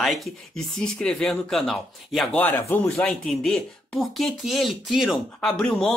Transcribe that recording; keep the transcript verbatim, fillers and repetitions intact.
Like e se inscrever no canal. E agora vamos lá entender por que que ele, Chiron, abriu mão.